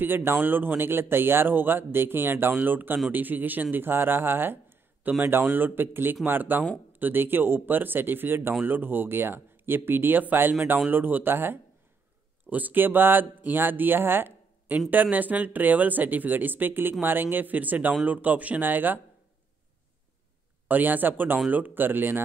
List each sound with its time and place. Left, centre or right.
0.0 s speech: right
20.6 s speech: right